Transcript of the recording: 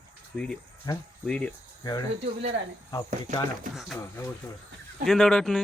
Video. ഏ? Video. എവിടെ? യൂട്യൂബിലിടാന്. ആ, പിടിക്കാനോ? ആ, ഞാൻ പിടിച്ചോളാം. ഇതെന്താ അവിടെ?